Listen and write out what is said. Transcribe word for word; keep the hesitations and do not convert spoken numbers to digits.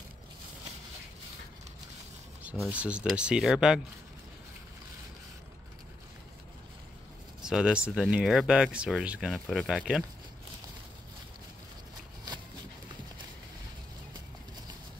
So this is the seat airbag. So this is the new airbag, so we're just gonna put it back in.